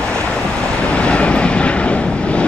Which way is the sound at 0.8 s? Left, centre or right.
Centre.